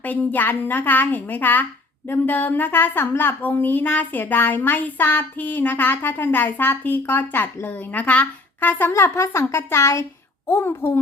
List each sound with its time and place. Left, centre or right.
0.0 s speech: left
8.9 s a woman's voice: left